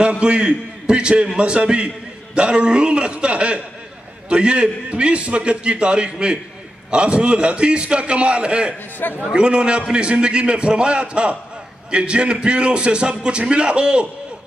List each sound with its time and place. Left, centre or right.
0.0 s a man's voice: centre